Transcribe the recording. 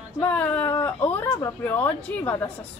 Ma ora, proprio oggi, vado a Sassuolo.